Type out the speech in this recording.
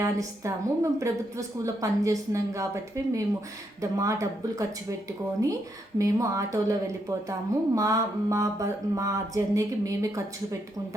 ప్రయాణిస్తాము. మేము ప్రభుత్వ స్కూల్లో పనిచేస్తున్నాం కాబట్టి మేము మా డబ్బులు ఖర్చు పెట్టుకొని మేము ఆటోలో వెళ్ళిపోతాము. మా మా మా జర్నీకి మేమే ఖర్చులు పెట్టుకుంటాము.